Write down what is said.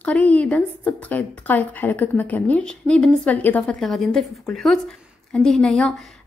تقريبا 6 دقائق بحال هكاك ما كاملينش. هنا بالنسبة للاضافات اللي غادي نضيف فوق الحوت، عندي هنايا.